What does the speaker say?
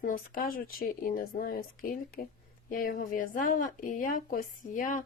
Скажучи, і не знаю скільки я його в'язала, і якось я.